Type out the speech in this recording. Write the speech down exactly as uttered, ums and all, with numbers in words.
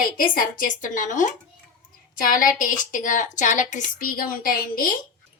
అయితే సర్వ్ చేస్తున్నాను. చాలా టేస్ట్గా, చాలా క్రిస్పీగా ఉంటాయండి.